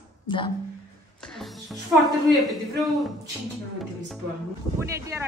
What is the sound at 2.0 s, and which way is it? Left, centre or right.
A woman's voice, centre.